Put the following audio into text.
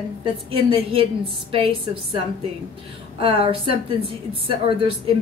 That's in the hidden space of something, or there's